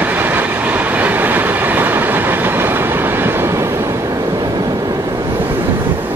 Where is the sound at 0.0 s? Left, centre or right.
Right.